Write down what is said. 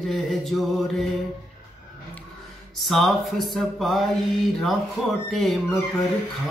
रहजो रे। साफ सफाई राखो टेम पर।